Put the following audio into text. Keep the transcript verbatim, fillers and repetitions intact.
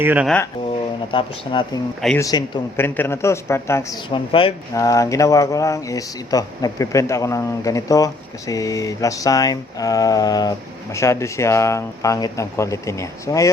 Yun na nga. So, natapos na natin ayusin itong printer na to, Spartank six one five. Uh, ang ginawa ko lang is ito. Nagpiprint ako ng ganito kasi last time uh, masyado siyang pangit ng quality niya. So ngayon,